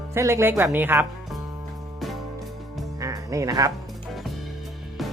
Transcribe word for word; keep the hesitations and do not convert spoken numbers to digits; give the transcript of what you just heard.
เส้นเล็กๆแบบนี้ครับ อ่านี่นะครับ